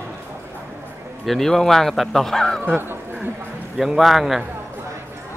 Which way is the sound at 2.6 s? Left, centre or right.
Right.